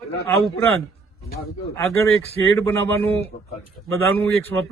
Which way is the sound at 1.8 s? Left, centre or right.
Centre.